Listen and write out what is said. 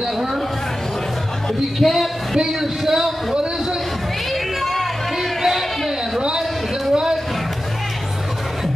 That her? If you can't be yourself, what is it? Be Batman, right? Is that right?